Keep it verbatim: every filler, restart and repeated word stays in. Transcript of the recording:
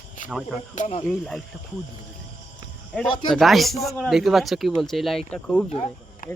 এই লাইটটা খুব জোরে। তো গাইস, দেখতে পাচ্ছ কি বলছে, এই লাইটটা খুব জোরে।